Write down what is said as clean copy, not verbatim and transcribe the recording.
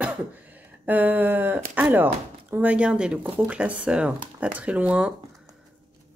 Alors, on va garder le gros classeur pas très loin.